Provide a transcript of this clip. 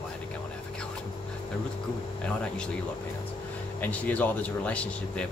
I had to go and have a go at them. They're really good, and I don't usually eat a lot of peanuts. And she goes, oh, there's a relationship there.